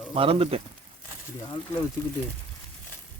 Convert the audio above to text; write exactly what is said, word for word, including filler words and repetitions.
மறந்துட்டேன். இப்படி ஆட்களை வச்சுக்கிட்டு.